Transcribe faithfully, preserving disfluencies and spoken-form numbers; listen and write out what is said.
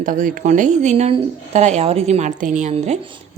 ತೆಗೆದಿಟ್ಕೊಂಡೆ. ಇದು ಇನ್ನೊಂದು ಥರ ಯಾವ ರೀತಿ ಮಾಡ್ತೇನೆ ಅಂದರೆ.